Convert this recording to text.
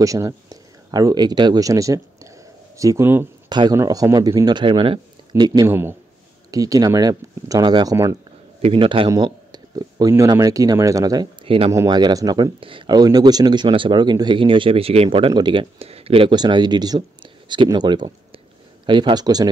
Question হয়। আৰু এইকেইটা কুৱেশ্যন হৈছে যিকোনো ঠাইখনৰ, অসমৰ বিভিন্ন ঠাইৰ মানে নিকনেমসমূহ কি কি নামেৰে জনা যায়, অসমৰ বিভিন্ন ঠাইসমূহক অন্য নামেৰে কি নামেৰে জনা যায়, সেই নামসমূহ আজি আলোচনা কৰিম। আৰু অন্য কুৱেশ্যনো কিছুমান আছে বাৰু, কিন্তু সেইখিনি হৈছে বেছিকৈ ইম্পৰ্টেণ্ট, গতিকে এইকেইটা কুৱেশ্যন আজি দি দিছোঁ, স্কিপ নকৰিব। আজি ফাৰ্ষ্ট কুৱেশ্যন।